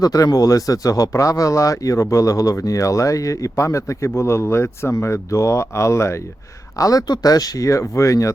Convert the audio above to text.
Дотримувалися цього правила і робили головні алеї, і пам'ятники були лицями до алеї. Але тут теж є винятки.